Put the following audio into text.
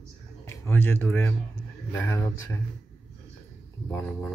ওই যে দূরে দেখা যাচ্ছে বড় বড়।